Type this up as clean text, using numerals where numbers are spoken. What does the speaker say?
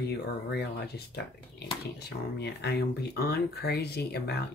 You are real. I just can't show them yet. I am beyond crazy about